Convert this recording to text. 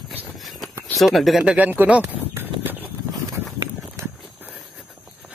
So nagdagan-dagan ko, no.